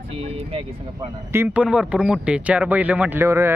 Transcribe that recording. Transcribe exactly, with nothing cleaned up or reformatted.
ती मॅगी संग पळणार. टीम पण भरपूर मोठी आहे. चार बैल म्हटल्यावर.